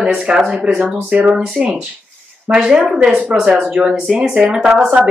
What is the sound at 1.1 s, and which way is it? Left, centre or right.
Speech, right.